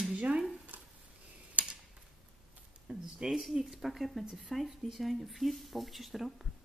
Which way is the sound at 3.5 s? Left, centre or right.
Centre.